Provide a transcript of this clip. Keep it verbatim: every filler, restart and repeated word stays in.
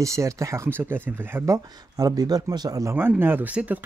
السعر تاعها خمسة وثلاثين في الحبة، ربي يبارك ما شاء الله. وعندنا هذو ستة.